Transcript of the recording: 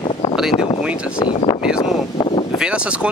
Aprendeu muito, assim, mesmo vendo essas